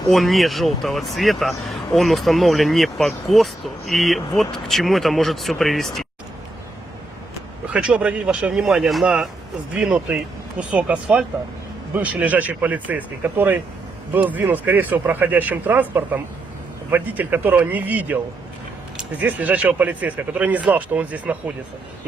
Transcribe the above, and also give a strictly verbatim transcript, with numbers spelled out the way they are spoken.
Он не желтого цвета, он установлен не по ГОСТу, и вот к чему это может все привести. Хочу обратить ваше внимание на сдвинутый кусок асфальта, бывший лежачий полицейский, который был сдвинут, скорее всего, проходящим транспортом, водитель которого не видел здесь лежачего полицейского, который не знал, что он здесь находится.